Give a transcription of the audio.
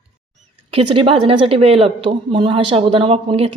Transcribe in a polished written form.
खिचडी भाजण्यासाठी वेळ लागतो म्हणून हा साबुदाणा वाफवून घेतला.